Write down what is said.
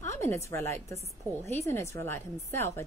I'm an Israelite. This is Paul. He's an Israelite himself, a